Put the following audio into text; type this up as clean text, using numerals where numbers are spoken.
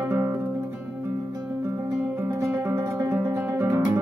(no speech)